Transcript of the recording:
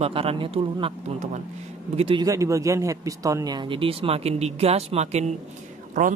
Bakarannya tuh lunak teman-teman. Begitu juga di bagian head pistonnya. Jadi semakin digas semakin rontok.